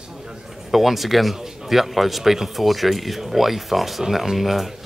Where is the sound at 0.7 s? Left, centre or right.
Centre.